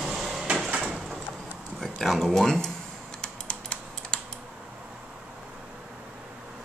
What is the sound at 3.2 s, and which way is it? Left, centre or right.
Typing, left.